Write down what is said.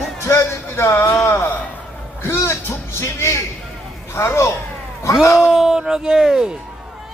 뭉쳐야 됩니다. 그 중심이 바로 시원하게.